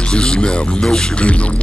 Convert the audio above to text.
It's now no good.